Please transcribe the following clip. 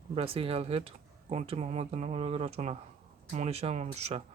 Brassey Halhed কোনটি মোহাম্মদ রচনা? মনীষা মঞ্জুষা।